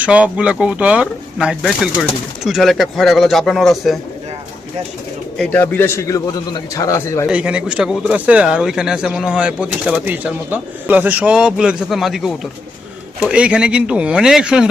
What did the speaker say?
সবগুলা কবুতর নাহিদ ভাই সেল করে দিবে। চুইঠাল একটা খয়রা গলা জাপড়ানোর আছে, এটা 82 কিলো পর্যন্ত নাকি ছাড়া আছে ভাই। এইখানে 21টা কবুতর আছে, আর ওইখানে আছে মনে হয় 25টা বা 30টার মতো আছে। সবগুলো হচ্ছে আপনার মাদি কবুতর। তো এইখানে কিন্তু অনেক সুন্দর।